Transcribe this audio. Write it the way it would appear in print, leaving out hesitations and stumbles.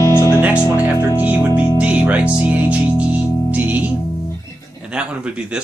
So the next one after E would be D, right? C, A, G, E, D. And that one would be this.